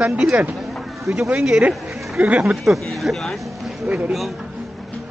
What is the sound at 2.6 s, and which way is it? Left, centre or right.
Speech, centre.